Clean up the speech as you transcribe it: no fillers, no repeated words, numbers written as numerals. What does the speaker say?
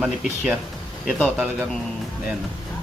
Manipis siya. Ito talagang, ayan.